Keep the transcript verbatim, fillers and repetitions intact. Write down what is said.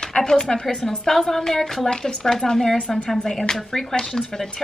I post my personal spells on there, collective spreads on there. Sometimes I answer free questions for the tarot.